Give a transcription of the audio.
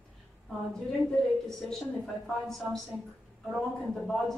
During the Reiki session, if I find something wrong in the body,